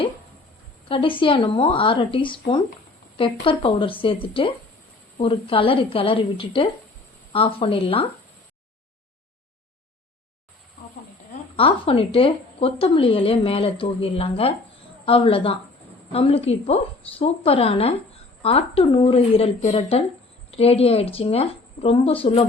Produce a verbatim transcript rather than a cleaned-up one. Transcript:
கடைசியாக நம்ம அரை teaspoon pepper powder சேர்த்துட்டு ஒரு கலரு கிளறி விட்டுட்டு ஆஃப் பண்ணிடலாம். ஆஃப் பண்ணிவிட்டு கொத்தமல்லி இலையை மேலே தூவிடலாங்க. அவ்வளோதான், நம்மளுக்கு இப்போது சூப்பரான ஆட்டு நுரையீரல் பிரட்டல் ரெடி ஆயிடுச்சுங்க. ரொம்ப சுலபம்.